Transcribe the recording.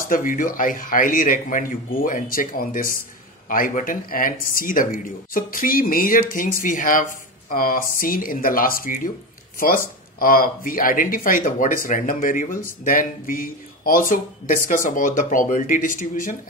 The video, I highly recommend you go and check on this I button and see the video. So three major things we have seen in the last video. First, we identify the what is random variables. Then we also discuss about the probability distribution.